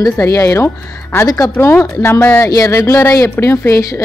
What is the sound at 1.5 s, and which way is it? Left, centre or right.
Speech, left.